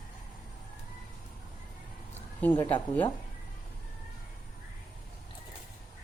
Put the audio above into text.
हिंग टाकूया.